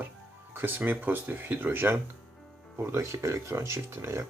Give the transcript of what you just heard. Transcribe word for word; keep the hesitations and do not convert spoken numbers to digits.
Kısmi pozitif hidrojen buradaki elektron çiftine yaklaşıyor.